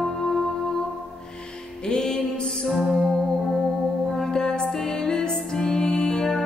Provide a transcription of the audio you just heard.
En sol, der stille stiger.